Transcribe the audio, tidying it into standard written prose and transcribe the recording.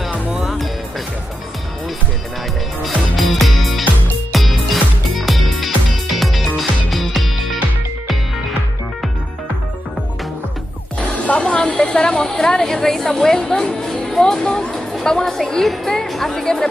Nueva moda, precioso. Un 7, nada que decir. Vamos a empezar a mostrar en Revista Weldon fotos, vamos a seguirte, así que